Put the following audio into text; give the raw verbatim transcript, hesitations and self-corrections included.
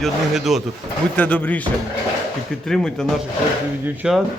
Одну гидоту. Будьте добрішими і підтримуйте наших хлопців і дівчат.